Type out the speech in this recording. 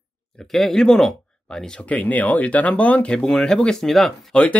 이렇게 일본어 많이 적혀 있네요. 일단 한번 개봉을 해보겠습니다. 일단